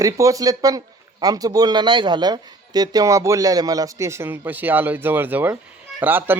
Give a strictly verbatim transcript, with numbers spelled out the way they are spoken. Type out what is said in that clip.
घरी पोहोचलेत, पण आमचं बोलणं नाही झालं. ते तेव्हा बोललेले मला, स्टेशनपाशी आलोय जवळजवळ. तर आता.